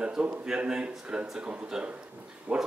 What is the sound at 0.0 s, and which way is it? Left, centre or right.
A man's voice, centre.